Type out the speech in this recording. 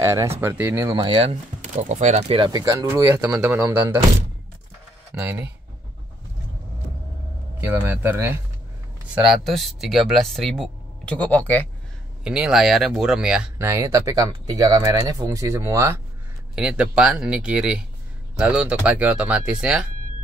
Airnya seperti ini lumayan. Koko Fai rapi-rapikan dulu ya teman-teman, Om Tante. Nah ini kilometernya 113.000, cukup oke. Ini layarnya burem ya. Nah ini tapi tiga kameranya fungsi semua. Ini depan, ini kiri. Lalu untuk parkir otomatisnya.